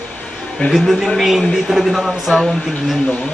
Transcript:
Ang ganda ni Mindy, talaga nakakasawang tignan, no?